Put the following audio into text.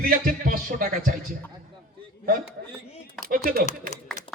যাচ্ছেন, 500 টাকা চাইছে। হ্যাঁ, হচ্ছে তো?